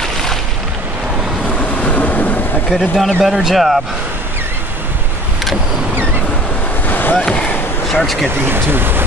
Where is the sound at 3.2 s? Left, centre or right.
Centre.